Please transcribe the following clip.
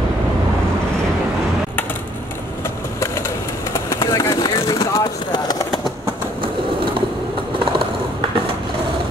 I feel like I barely dodged that.